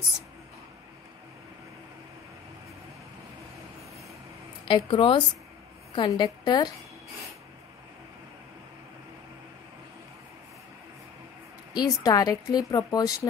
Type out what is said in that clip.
Across conductor is directly proportional.